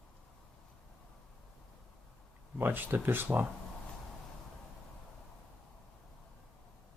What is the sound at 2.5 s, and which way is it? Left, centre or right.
Speech, right.